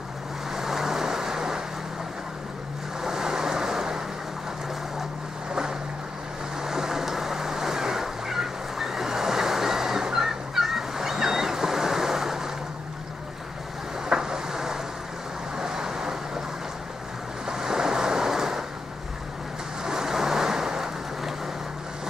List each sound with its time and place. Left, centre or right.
0.5 s waves: centre
3.0 s waves: centre
5.5 s vehicle: centre
14.0 s vehicle: centre
17.5 s waves: centre
19.8 s vehicle: centre